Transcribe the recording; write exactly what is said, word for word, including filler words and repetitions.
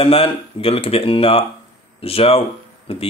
قال لك بان جاو.